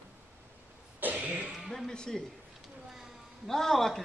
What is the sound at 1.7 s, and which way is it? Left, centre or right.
Speech, centre.